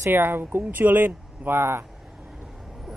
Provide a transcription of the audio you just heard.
Xe cũng chưa lên và.